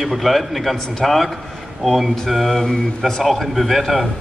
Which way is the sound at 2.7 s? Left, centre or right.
Centre.